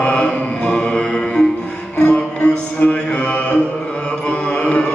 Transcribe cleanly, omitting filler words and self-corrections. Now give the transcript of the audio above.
Aman Magusa'ya.